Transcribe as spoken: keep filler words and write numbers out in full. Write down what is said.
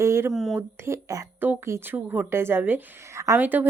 এর মধ্যে এত কিছু ঘটে যাবে। আমি তো।